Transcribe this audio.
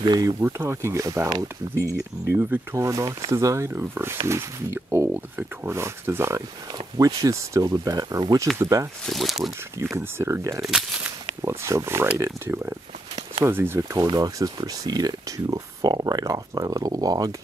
Today we're talking about the new Victorinox design versus the old Victorinox design. Which is still the best, or which is the best, and which one should you consider getting? Let's jump right into it. So as these Victorinoxes proceed to fall right off my little log